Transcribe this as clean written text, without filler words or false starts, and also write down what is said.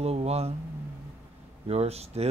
The one, you're still.